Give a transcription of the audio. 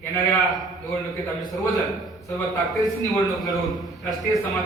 येणाऱ्या निवडणुकीत आम्ही सर्वजण सर्व ताकदीची निवडणूक लढवून राष्ट्रीय समाज.